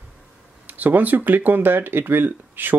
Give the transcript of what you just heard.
So once you click on that, it will show